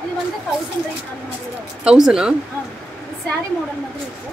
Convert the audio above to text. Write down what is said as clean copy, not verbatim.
இது வந்து 1000 ரேட் அந்த மாதிரி தான் வரும். 1000ஆ? ஆ, சாரி மாடல் மாதிரி இருக்கும்.